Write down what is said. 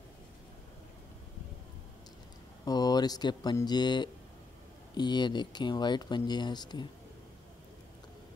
और इसके पंजे ये देखें, वाइट पंजे हैं इसके।